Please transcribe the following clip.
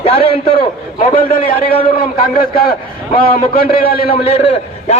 ಯಾರೇ ಇಂಥವ್ರು ಮೊಬೈಲ್ದಲ್ಲಿ ಯಾರಿಗಾದ್ರೂ ನಮ್ಮ ಕಾಂಗ್ರೆಸ್ ಮುಖಂಡರಿಗಾಗಲಿ, ನಮ್ಮ ಲೀಡರ್.